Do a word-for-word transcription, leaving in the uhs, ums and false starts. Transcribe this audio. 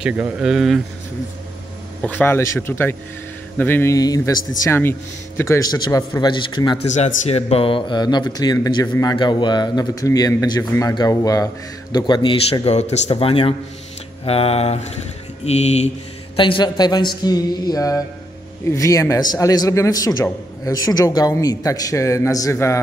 Takiego. Pochwalę się tutaj nowymi inwestycjami, tylko jeszcze trzeba wprowadzić klimatyzację, bo nowy klient będzie wymagał, nowy klient będzie wymagał dokładniejszego testowania. I tajwański V M S, ale jest zrobiony w Suzhou. Suzhou Gaomi, tak się nazywa.